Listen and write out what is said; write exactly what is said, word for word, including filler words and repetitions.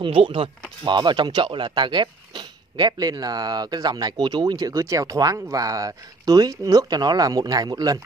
Vụn thôi, bỏ vào trong chậu là ta ghép. Ghép lên là cái dòng này cô chú anh chị cứ treo thoáng và tưới nước cho nó là một ngày một lần.